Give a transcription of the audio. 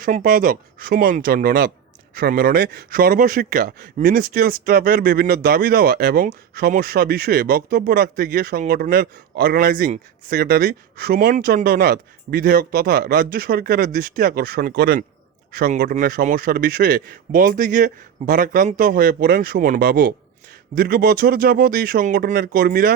সম্পাদক সুমন চন্দ্রনাথ। সম্মেলনে সর্বশিক্ষা মিনিস্ট্রিয়াল স্টাফের বিভিন্ন দাবি দেওয়া এবং সমস্যা বিষয়ে বক্তব্য রাখতে গিয়ে সংগঠনের অর্গানাইজিং সেক্রেটারি সুমন চন্দ্রনাথ বিধায়ক তথা রাজ্য সরকারের দৃষ্টি আকর্ষণ করেন। সংগঠনের সমস্যার বিষয়ে বলতে গিয়ে ভারাক্রান্ত হয়ে পড়েন সুমন বাবু। দীর্ঘ বছর যাবৎ এই সংগঠনের কর্মীরা।